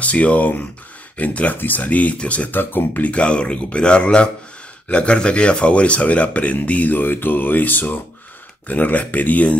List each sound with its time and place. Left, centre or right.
0.0 s speech: left
2.5 s speech: left